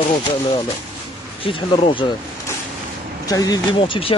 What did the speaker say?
الروج. لا لا، ماشي تحل الروج، تاع les motifs.